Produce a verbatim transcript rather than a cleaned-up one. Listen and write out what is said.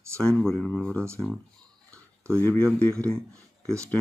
Sign polynomial बटा seven. तो ये भी आप देख रहे हैं कि।